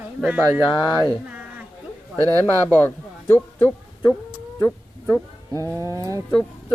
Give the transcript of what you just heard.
บ๊ายบายยาย ไปไหนมาบอกจุ๊บจุ๊บจุ๊บจุ๊บจุ๊บจุ๊บ.